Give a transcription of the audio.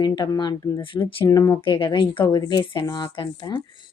ఏంటమ్మా అంటుంది. అసలు చిన్న మొక్కే కదా, ఇంకా వదిలేసాను ఆకంతా.